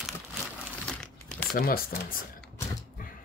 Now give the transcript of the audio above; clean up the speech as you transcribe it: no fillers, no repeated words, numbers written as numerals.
Сама станция.